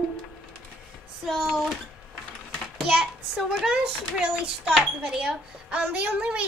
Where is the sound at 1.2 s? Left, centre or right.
Centre.